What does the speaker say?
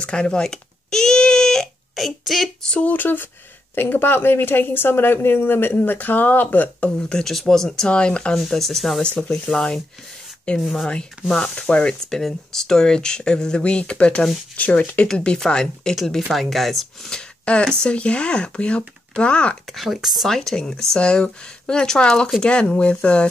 Kind of like, I did sort of think about maybe taking some and opening them in the car, but oh, there just wasn't time. And there's this lovely line in my mat where it's been in storage over the week, but I'm sure it'll be fine. It'll be fine, guys. So yeah, we are back. How exciting. So we're going to try our luck again with